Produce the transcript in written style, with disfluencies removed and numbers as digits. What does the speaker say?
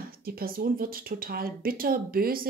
Die Person wird total bitter, böse.